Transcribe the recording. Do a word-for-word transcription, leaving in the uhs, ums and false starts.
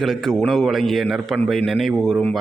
உணவு வழங்கிய நற்பண்பை நினைவுகூரும்.